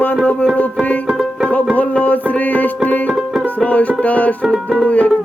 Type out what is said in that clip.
মানব রূপী সব হলো সৃষ্টি, স্রষ্টা শুধু এক।